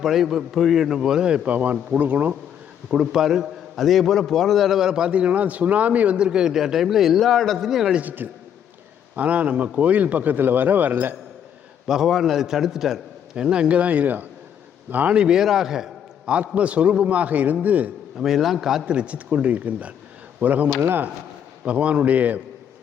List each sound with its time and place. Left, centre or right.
0.0 s a man's voice: centre
1.5 s speech: right
2.9 s a man's voice: centre
7.9 s speech: right
11.9 s a man's voice: centre
13.3 s speech: centre
15.1 s a man's voice: centre
16.4 s speech: right
18.2 s a man's voice: centre
18.9 s speech: centre